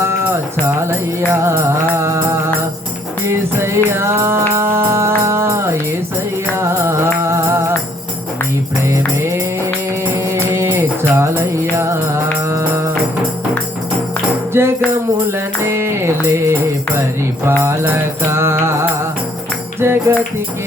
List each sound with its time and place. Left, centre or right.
1.3 s music: right
3.2 s music: right
8.8 s music: right
14.5 s music: right